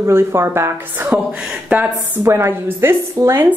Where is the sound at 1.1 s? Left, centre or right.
Centre.